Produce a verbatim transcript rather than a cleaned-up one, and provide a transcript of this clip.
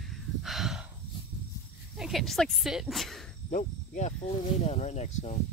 I can't just like sit. Nope, you gotta fully lay down right next to him.